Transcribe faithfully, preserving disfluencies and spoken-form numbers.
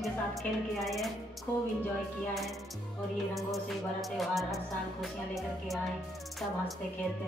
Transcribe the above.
के साथ खेल के आए हैं, खूब इंजॉय किया है। और ये रंगों से भरा त्यौहार हर साल खुशियाँ लेकर के आए, सब हंसते खेलते।